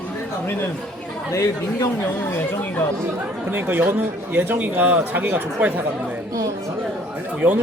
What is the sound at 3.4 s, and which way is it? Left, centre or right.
A man's voice, right.